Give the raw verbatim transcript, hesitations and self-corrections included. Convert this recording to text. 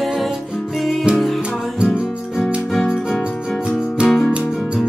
It behind.